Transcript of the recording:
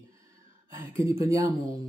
che dipendiamo.